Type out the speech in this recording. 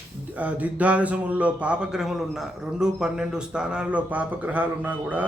దిద్వాదశముల్లో పాపగ్రహములున్న 2, 12 స్థానాల్లో పాపగ్రహాలున్నా కూడా.